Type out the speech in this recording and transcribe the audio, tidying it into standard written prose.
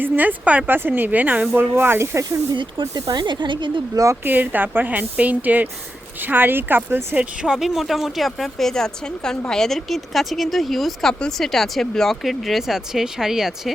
Business পারপাসে নেবেন, আমি বলবো আলি ফ্যাশন ভিজিট করতে পারেন। এখানে কিন্তু ব্লকের, তারপর হ্যান্ড পেইন্টের শাড়ি, কাপল সেট সবই মোটামুটি আপনারা পেয়ে যাচ্ছেন। কারণ ভাইয়াদের কাছে কিন্তু হিউজ কাপল সেট আছে, ব্লকের ড্রেস আছে, শাড়ি আছে।